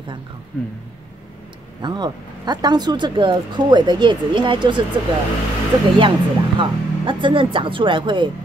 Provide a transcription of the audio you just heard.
方哈。然后它当初这个枯萎的叶子应该就是这个样子了哈。那真正长出来会。